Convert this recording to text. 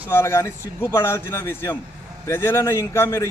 కానీ సిగ్గుపడాల్సిన విషయం. ప్రజలను ఇంకా మీరు.